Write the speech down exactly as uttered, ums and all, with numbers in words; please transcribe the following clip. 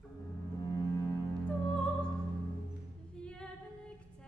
Doch wir blickten.